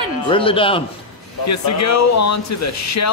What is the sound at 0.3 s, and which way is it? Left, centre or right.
Speech, centre.